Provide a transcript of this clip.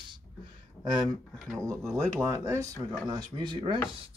I can unlock the lid like this. We've got a nice music rest.